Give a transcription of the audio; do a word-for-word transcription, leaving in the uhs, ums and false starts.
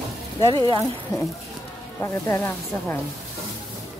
Dali lang. Pakita lang ako sa cam.